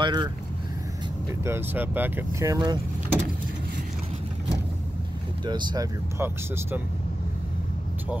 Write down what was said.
It does have backup camera. It does have your puck system, tall.